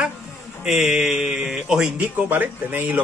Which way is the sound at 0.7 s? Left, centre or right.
Centre.